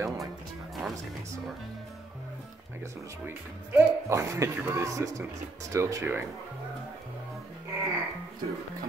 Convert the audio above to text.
Film like this, my arm's getting sore. I guess I'm just weak. Oh, thank you for the assistance. Still chewing. Dude, come